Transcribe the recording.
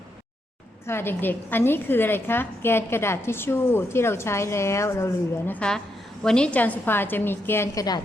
ค่ะเด็กๆ อันนี้คืออะไรคะ แกนกระดาษทิชชู่ที่เราใช้แล้วเราเหลือนะคะ วันนี้อาจารย์สุภาจะมีแกนกระดาษ